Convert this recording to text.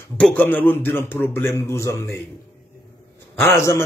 Boka aminareo nidiran'ny problème loza aminay io. Aza.